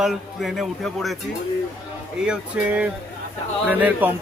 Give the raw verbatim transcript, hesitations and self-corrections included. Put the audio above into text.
ট্রেনে উঠে পড়েছি। এই হচ্ছে ট্রেনের।